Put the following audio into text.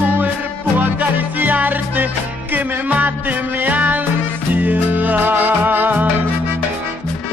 Cuerpo acariciarte, que me mate mi ansiedad.